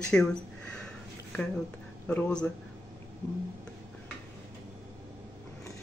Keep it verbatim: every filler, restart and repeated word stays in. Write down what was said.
Получилась такая вот роза.